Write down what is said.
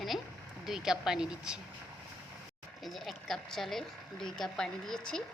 এখানে 2 কাপ পানি দিচ্ছি। এই যে 1 কাপ চালে 2 কাপ পানি দিয়েছি।